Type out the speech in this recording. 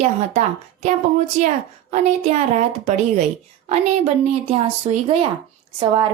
હતા ત્યાં પહોંચ્યા અને ત્યાં રાત પડી ગઈ અને બંને ત્યાં સૂઈ ગયા. સવાર.